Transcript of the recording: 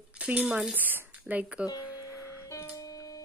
3 months, like.